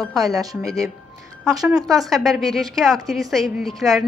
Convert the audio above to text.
Paylaşım edib. Axşam.az xəbər verir ki, aktrisa evliliklərinin.